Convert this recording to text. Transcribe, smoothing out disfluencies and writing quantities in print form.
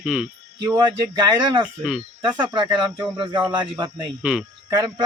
किंवा जे गायरान असतं तसा प्रकार आमच्या उंब्रज गावाला अजिबात नाही. कारण.